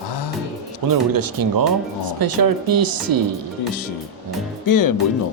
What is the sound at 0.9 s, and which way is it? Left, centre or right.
Speech, right.